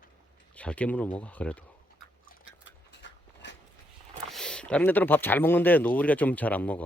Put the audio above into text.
잘 깨물어 먹어. 그래도 다른 애들은 밥 잘 먹는데 노을이가 좀 잘 안 먹어.